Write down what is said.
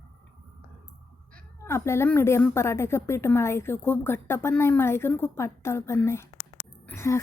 आपल्याला मीडियम पराठ्याचं पीठ मळायचं, खूप घट्ट पण नाही मळायचं आणि खूप पातळ पण नाही.